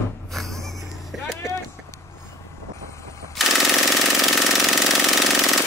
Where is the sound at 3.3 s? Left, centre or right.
Centre.